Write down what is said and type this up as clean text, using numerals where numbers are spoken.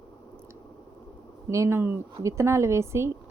నేను విత్తనాలు వేసి